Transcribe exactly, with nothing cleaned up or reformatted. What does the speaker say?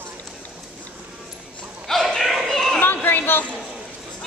Come on, Greenville.